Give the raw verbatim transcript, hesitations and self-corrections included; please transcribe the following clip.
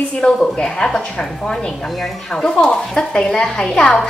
C logo 嘅，係一個長方形咁樣扣，嗰個質地咧係比較。